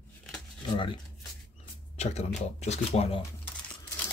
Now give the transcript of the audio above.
Alrighty. Chuck that on top, just because why not?